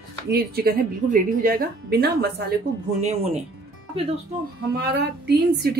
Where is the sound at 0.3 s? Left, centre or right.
Right.